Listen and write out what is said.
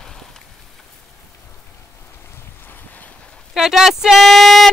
Go, Dustin!